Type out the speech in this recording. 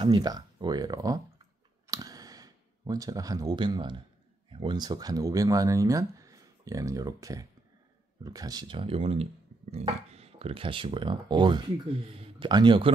쌉니다. 의외로. 이건 제가 한 500만 원, 원석 한 500만 원이면 얘는 이렇게 하시죠. 요거는 그렇게 하시고요. 오, 아니요.